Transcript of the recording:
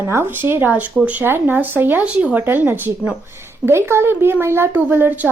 બનાવ છે રાજકોટ શહેરના સયાજી હોટલ નજીકનો. ગઈકાલે બે મહિલા ટુ વ્હીલર.